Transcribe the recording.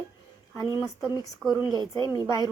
आणि मस्त मिक्स करून घ्यायचं आहे. मी बाहेरून.